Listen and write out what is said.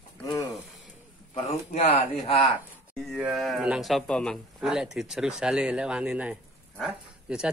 Perutnya lihat. Iya. Menang sapa, Mang? Kuwi lek dijerus jale lek wani nae. Hah? Ya.